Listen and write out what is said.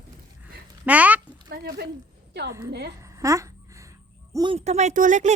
แม็ก มันจะเป็นจอมเนี่ย ฮะ มึงทำไมตัวเล็ก